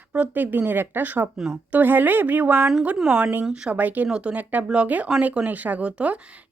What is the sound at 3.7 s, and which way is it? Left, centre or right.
Speech, right.